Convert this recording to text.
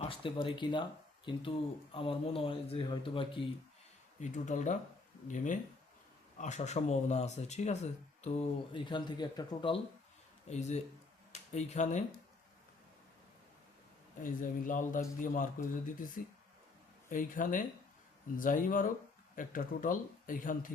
আসতে পারে কি না, কিন্তু আমার মনে হয় যে হয়তো বা কি এই টোটালটা গেমে আসার সম্ভাবনা আছে, ঠিক আছে। তো এইখান থেকে একটা টোটাল, এই যে এইখানে এই যে আমি লাল দাগ দিয়ে মার্ক করে দিতেছি, এইখানে যাই মারুক একটা টোটাল এইখান থেকে।